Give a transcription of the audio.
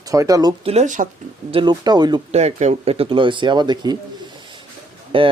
6টা লুপ তুলে 7 যে লুপটা, ওই লুপটা একটা একটা তোলা হয়েছে। আবার দেখি।